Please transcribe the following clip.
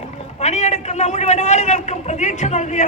പണിയെടുക്കുന്ന മുഴുവൻ ആളുകൾക്കും പ്രതീക്ഷ നൽകിയ.